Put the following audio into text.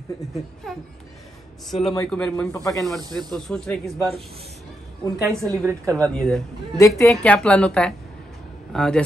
16 मई को मेरे mummy papa का एनिवर्सरी है, तो सोच रहे हैं कि इस बार उनका ही सेलिब्रेट करवा दिया जाए। देखते हैं क्या प्लान होता है। जैसे।